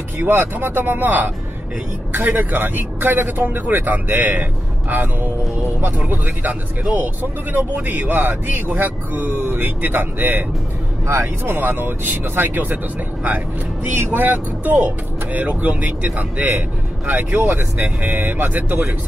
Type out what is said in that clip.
時は、たまたままあ、1回だけかな、1回だけ飛んでくれたんで、まあ、撮ることできたんですけど、その時のボディは D500 で行ってたんで、はい、いつもの自身の最強セットですね。はい。D500 と、64で行ってたんで、はい、今日はですね、まあ、Z50、